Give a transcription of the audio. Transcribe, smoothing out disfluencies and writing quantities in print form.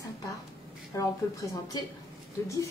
Sympa. Alors on peut le présenter de différents.